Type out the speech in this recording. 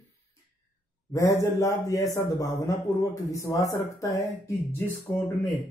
वह जल्लाद यह सद्भावना पूर्वक विश्वास रखता है कि जिस कोर्ट ने